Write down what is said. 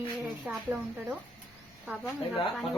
షాప్లో ఉంటాడు పాపం. ఇక పని.